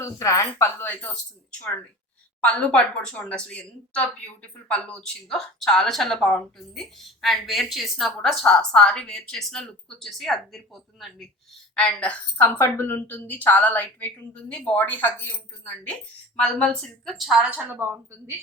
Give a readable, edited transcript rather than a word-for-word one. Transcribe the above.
Grand పళ్ళు అయితే వస్తుంది చూడండి. పళ్ళు పట్టు కూడా చూడండి, అసలు ఎంత బ్యూటిఫుల్ పళ్ళు వచ్చిందో, చాలా చాలా బాగుంటుంది. అండ్ వేర్ చేసినా కూడా సారీ వేర్ చేసిన లుక్ వచ్చేసి అదిరిపోతుందండి. అండ్ కంఫర్టబుల్ ఉంటుంది, చాలా లైట్ వెయిట్ ఉంటుంది, బాడీ హగ్గి ఉంటుందండి. మల్మల్ సిల్క్ చాలా చాలా బాగుంటుంది.